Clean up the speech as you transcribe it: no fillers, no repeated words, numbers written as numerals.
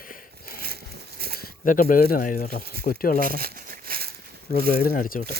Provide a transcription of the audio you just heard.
ഇതൊക്കെ ബ്ലേഡിനായിരുന്നു കേട്ടോ. കൊറ്റിയുള്ള കാരണം ഇവിടെ ബ്ലേഡിന് അടിച്ചു വിട്ട്.